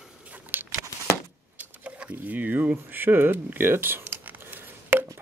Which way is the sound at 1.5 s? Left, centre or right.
Right.